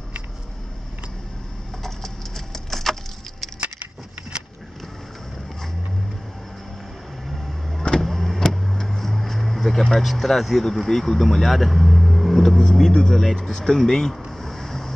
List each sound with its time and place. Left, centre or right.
1.8 s keys jangling: centre
8.0 s vehicle: centre
8.9 s a sound: centre
10.0 s speech: centre
12.4 s speech: centre